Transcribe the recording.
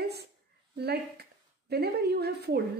Like whenever you have fold,